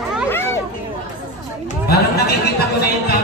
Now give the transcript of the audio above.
Parang nakikita ko na yung